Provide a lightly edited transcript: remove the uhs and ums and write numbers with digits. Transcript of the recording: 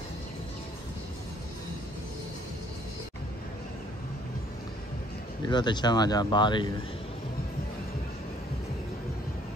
ဒီဘက်တစ်ချမ်းမှာကျဘားတွေပဲ။